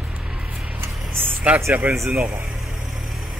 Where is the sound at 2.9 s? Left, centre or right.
Centre.